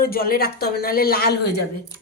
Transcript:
জলে রাখতে হবে, নাহলে লাল হয়ে যাবে।